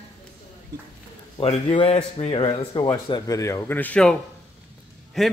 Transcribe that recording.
What did you ask me? All right, let's go watch that video. We're going to show him.